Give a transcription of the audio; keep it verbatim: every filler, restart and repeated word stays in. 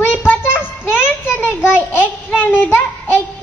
पूरी पचास ट्रेन चले गई, एक ट्रेन इधर एक।